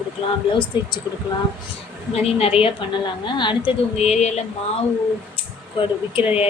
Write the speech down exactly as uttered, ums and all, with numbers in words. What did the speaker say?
கொடுக்கலாம், ப்ளவுஸ் தைச்சி கொடுக்கலாம். இது மாதிரி நிறையா பண்ணலாங்க. அடுத்தது உங்கள் ஏரியாவில் மாவு விற்கிற.